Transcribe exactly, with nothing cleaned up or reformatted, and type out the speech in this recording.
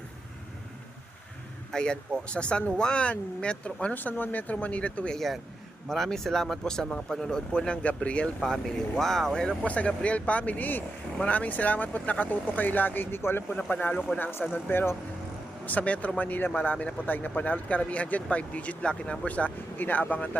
Ayan po, sa San Juan Metro, ano San Juan Metro Manila to eh, ayan. Maraming salamat po sa mga panonood po ng Gabriel Family. Wow, hello po sa Gabriel Family. Maraming salamat po at nakatutok kayo lagi. Hindi ko alam po na panalo ko na ang San Juan, pero sa Metro Manila marami na po tayong napanalo. At karamihan dyan, five digit lucky numbers ha. Inaabangan.